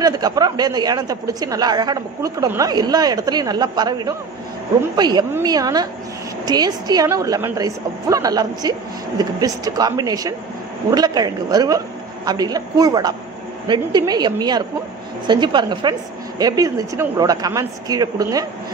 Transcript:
அதுக்கப்புறம் அப்படியே அந்த ஏனத்தை பிடிச்சி நல்லா அழகாக நம்ம குலுக்கணும்னா எல்லா இடத்துலையும் நல்லா பரவிடும். ரொம்ப எம்மியான டேஸ்டியான ஒரு லெமன் ரைஸ் அவ்வளோ நல்லா இருந்துச்சு. இதுக்கு பெஸ்ட்டு காம்பினேஷன் உருளைக்கிழங்கு வறுவல், அப்படி இல்லை கூழ்வடம், ரெண்டுமே எம்மியாக இருக்கும். செஞ்சு பாருங்கள் ஃப்ரெண்ட்ஸ். எப்படி இருந்துச்சுன்னு உங்களோட கமெண்ட்ஸ் கீழே கொடுங்க.